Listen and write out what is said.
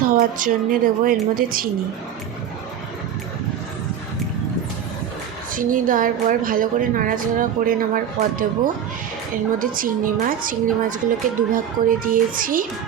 হওয়ার জন্যে দেবো এর মধ্যে চিনি। চিনি দেওয়ার পর ভালো করে নাড়াচাড়া করে নেওয়ার পর দেবো এর মধ্যে চিংড়ি মাছ। চিংড়ি মাছগুলোকে দুভাগ করে দিয়েছি।